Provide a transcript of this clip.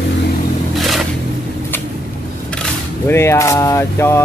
Bữa nay cho.